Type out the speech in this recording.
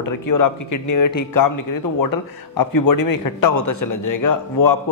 Water की, और आपकी किडनी अगर ठीक काम नहीं करे तो वाटर आपकी बॉडी में इकट्ठा होता चला जाएगा, वो आपको।